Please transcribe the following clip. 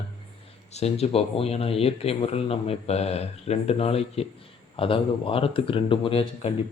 செஞ்சு பார்ப்போம். ஏன்னா இயற்கை முறையில் நம்ம இப்போ 2 நாளைக்கு, அதாவது வாரத்துக்கு 2 முறையாச்சும் கண்டிப்பாக.